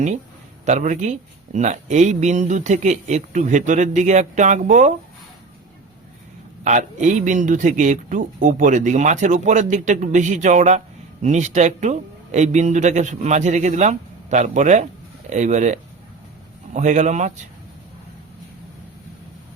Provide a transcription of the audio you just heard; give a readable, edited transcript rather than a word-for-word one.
তারপরে কি না, এই বিন্দু থেকে একটু ভেতরের দিকে একটা আঁকবো, আর এই বিন্দু থেকে একটু উপরের দিকে, মাছের উপরের দিকটা একটু বেশি চওড়া, নিচটা একটু, এই বিন্দুটাকে মাঝে রেখে দিলাম। তারপরে এইবারে হয়ে গেল মাছ।